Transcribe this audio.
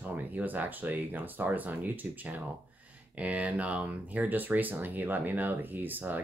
Told me he was actually going to start his own YouTube channel. And here just recently, he let me know that he's